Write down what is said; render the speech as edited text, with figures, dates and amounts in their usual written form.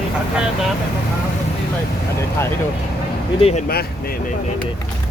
เขาแช่น้ำเป็นมะพร้าวตรงนี้เลยอ่ะเดี๋ยวถ่ายให้ดู นี่นี่เห็นไหมนี่นี่นี่นี่